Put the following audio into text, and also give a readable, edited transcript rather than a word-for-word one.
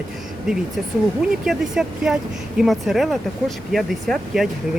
Дивіться, сулугуні 55 і моцарела також 55 гривень.